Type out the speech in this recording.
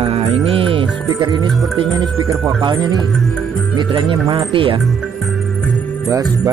Nah, ini speaker ini sepertinya nih speaker vokalnya nih midrange-nya mati ya. Bass.